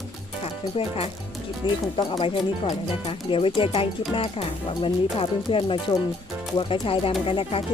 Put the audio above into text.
ค่ะเพื่อนๆคะคลิปนี้คงต้องเอาไว้แค่นี้ก่อนแล้วนะคะ เดี๋ยวไว้เจอกันคลิปหน้าค่ะวันนี้พาเพื่อนๆมาชมหัวกระชายดำกันนะคะ